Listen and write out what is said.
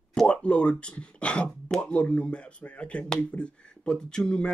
Buttload of new maps, man. I can't wait for this. But the two new maps.